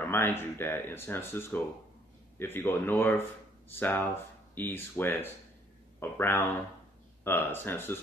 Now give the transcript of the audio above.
Remind you that in San Francisco, if you go north, south, east, west, around San Francisco,